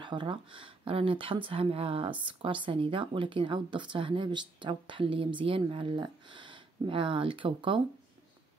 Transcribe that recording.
الحرة. راني طحنتها مع السكر سنيده، ولكن عاود ضفتها هنا باش تعاود طحن ليا مزيان مع الكاوكاو.